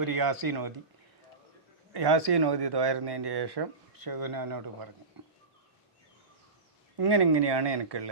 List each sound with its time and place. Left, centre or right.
0.0 s speech: right
1.9 s speech: right
5.2 s a sound: right
7.0 s speech: right